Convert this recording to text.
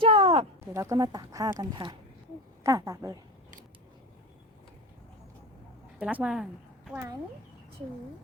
Job. เดี๋ยวเราก็มาตากผ้ากันค่ะ ค่ะตากเลย The last one. One, two.